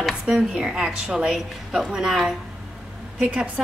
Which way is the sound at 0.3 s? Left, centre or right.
Centre.